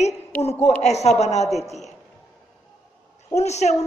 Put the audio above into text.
उनको ऐसा बना देती है। उनसे।